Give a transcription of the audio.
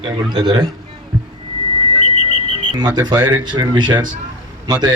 ಕೈಗೊಳ್ತಾ ಇದ್ದಾರೆ. ಮತ್ತೆ fire extinguishers ಮತ್ತೆ.